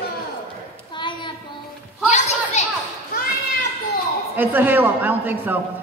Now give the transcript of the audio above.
Pineapple. Jellyfish. Pineapple. It's a halo. I don't think so.